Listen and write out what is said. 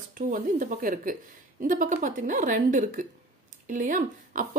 2 வந்து இந்த பக்கம் இருக்குது. இந்த பக்கம் பார்த்தீங்கன்னா 2 இருக்குது இல்லையா? அப்போ